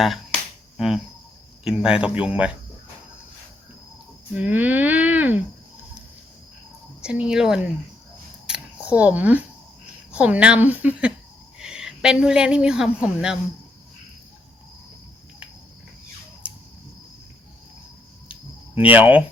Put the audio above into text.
อืม กินไปตบยุงไป ชะนีหล่น ขม ขมนำ เป็นทุเรียนที่มีความขมนำ เหนียว